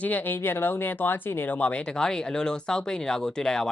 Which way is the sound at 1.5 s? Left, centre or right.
Left.